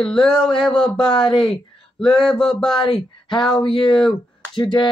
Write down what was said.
Hello everybody, how are you today?